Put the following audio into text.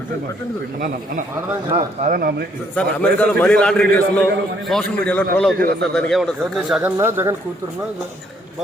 Sir, అమెరికాలో money laundering కేసులో social మీడియాలో ట్రోల్ అవుతుంది కదా సార్, దానికి ఏమంటారు సార్? జగన్ కూతురునా?